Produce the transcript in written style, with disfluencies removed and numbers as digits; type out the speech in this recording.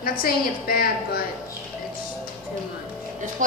Not saying it's bad, but it's too much. It's